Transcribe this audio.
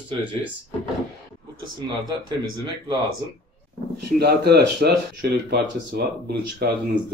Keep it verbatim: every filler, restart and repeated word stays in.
Göstereceğiz. Bu kısımlarda temizlemek lazım. Şimdi arkadaşlar, şöyle bir parçası var. Bunu çıkardığınızda